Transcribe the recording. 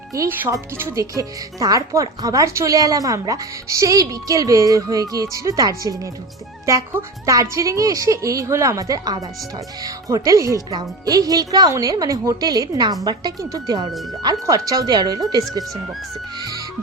এই সব কিছু দেখে তারপর আবার চলে এলাম আমরা, সেই বিকেল বের হয়ে গিয়েছিল দার্জিলিংয়ে ঢুকতে। দেখো দার্জিলিংয়ে এসে এই হলো আমাদের আবাসস্থল, hotel hill crown. এই হিল ক্রাউনের মানে হোটেলের নাম্বারটা কিন্তু দেওয়া রইলো, আর খরচাও দেওয়া রইলো ডেসক্রিপশন বক্সে।